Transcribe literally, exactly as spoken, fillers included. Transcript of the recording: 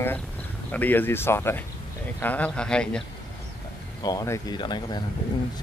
Đi ở resort đấy, khá là hay nha. Có đây thì dạo này có vẻ là cũng.